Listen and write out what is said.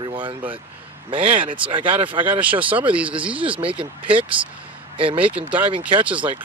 Everyone, but man, I gotta show some of these because he's just making picks and making diving catches like